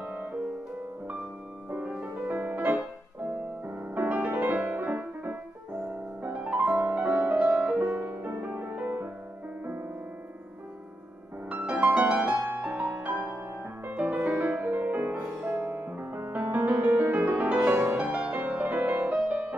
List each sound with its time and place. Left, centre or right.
0.0 s music: right
1.7 s music: right
11.4 s music: right